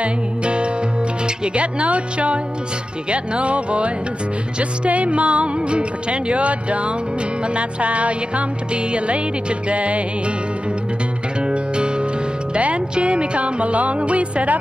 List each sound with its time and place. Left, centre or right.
0.0 s music: right
1.2 s speech: right
11.4 s music: right
12.5 s speech: right